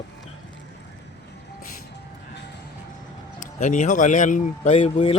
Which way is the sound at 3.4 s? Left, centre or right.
Left.